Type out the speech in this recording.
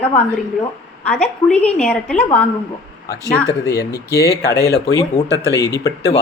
வாங்குறீங்களோ அதை குளிகை நேரத்தில் வாங்குங்கோ. அக்ஷய திருதி அன்னைக்கே கடையில் போய் கூட்டத்தில் இடிபட்டு.